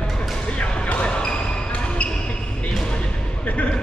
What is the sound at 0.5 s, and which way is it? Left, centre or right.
Basketball bounce, left.